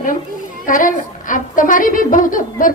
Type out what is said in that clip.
कारण તમારી બી बहुत.